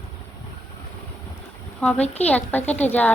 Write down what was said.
হবে কি এক প্যাকেটে যা।